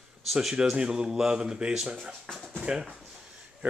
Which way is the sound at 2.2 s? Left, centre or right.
Centre.